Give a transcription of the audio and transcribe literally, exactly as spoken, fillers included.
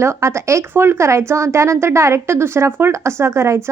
आता एक फोल्ड करायचं आणि त्यानंतर डायरेक्ट दुसरा फोल्ड असा करायचा.